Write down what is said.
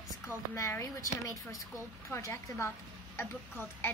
It's called Mary, which I made for a school project about a book called.